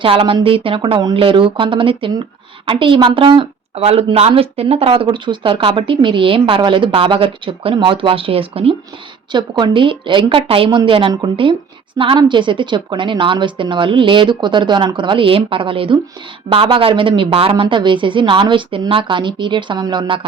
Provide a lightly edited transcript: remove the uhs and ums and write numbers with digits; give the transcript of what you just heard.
చాలామంది తినకుండా ఉండలేరు. కొంతమంది అంటే ఈ మంత్రం వాళ్ళు నాన్ వెజ్ తిన్న తర్వాత కూడా చూస్తారు. కాబట్టి మీరు ఏం పర్వాలేదు, బాబా గారికి చెప్పుకొని మౌత్ వాష్ చేసుకొని చెప్పుకోండి. ఇంకా టైం ఉంది అని అనుకుంటే స్నానం చేసి అయితే చెప్పుకోండి అని నాన్ వెజ్ తిన్న వాళ్ళు. లేదు కుదరదు అని అనుకున్న వాళ్ళు ఏం పర్వాలేదు, బాబా గారి మీద మీ భారం అంతా వేసేసి నాన్ వెజ్ తిన్నా కానీ పీరియడ్ సమయంలో ఉన్నా కానీ.